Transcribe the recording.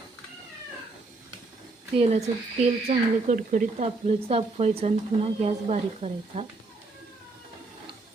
तेल चांगलं कडकडीत तापवायचं आणि पुन्हा गॅस बारीक करायचा.